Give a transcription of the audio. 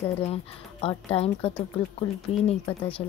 कर रहे हैं और टाइम का तो बिल्कुल भी नहीं पता चला।